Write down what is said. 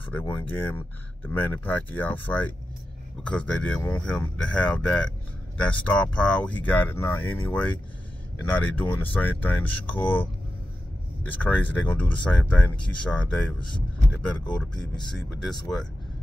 They wouldn't give him the Manny Pacquiao fight because they didn't want him to have that star power. He got it now anyway. And now they doing the same thing to Shakur. It's crazy they gonna do the same thing to Keyshawn Davis. They better go to PBC. But this what